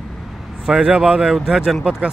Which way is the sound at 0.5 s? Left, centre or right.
Centre.